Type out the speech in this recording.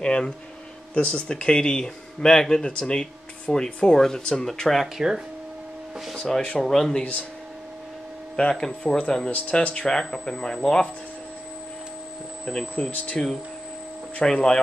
And this is the Kadee magnet. It's an 844 that's in the track here. So I shall run these back and forth on this test track up in my loft. That includes two Trainli